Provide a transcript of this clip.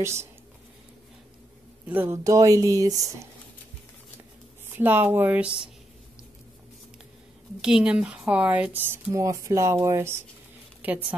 Little doilies, flowers, gingham hearts, more flowers. Get some.